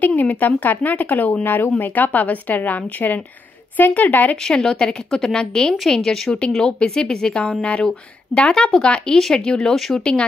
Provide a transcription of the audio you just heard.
నిమిత్తం కర్ణాటకలో ఉన్నారు mega power star Ram Charan. Shankar డైరెక్షన్లో తెరకెక్కుతున్న గేమ్ చేంజర్ షూటింగ్లో బిజీ బిజీగా ఉన్నారు. దాదాపుగా ఈ షెడ్యూల్లో షూటింగ్.